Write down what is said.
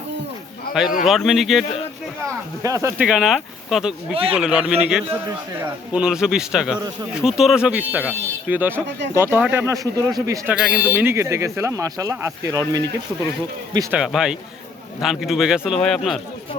ভাই রড মিনিকেট 2000 টাকা না, কত বিক্রি করলেন রড মিনিকেট? 1520 টাকা, 1720 টাকা। প্রিয় দর্শক, গত হাটে আপনার 1720 টাকা কিন্তু মিনিকেট দেখেছিলাম, মার্শাল্লাহ আজকে রড মিনিকেট 1720 টাকা। ভাই ধান কি ডুবে গেছিলো ভাই আপনার?